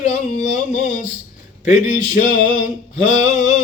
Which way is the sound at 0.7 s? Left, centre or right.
Left.